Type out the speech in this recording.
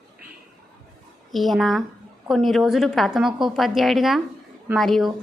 ఈయన కొన్ని రోజులు ప్రాథమికోపాధ్యాయుడిగా మరియు.